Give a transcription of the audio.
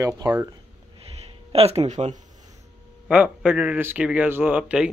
Part. That's gonna be fun. Well, figured I'd just give you guys a little update.